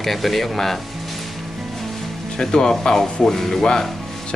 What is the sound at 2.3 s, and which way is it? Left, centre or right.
Speech, centre.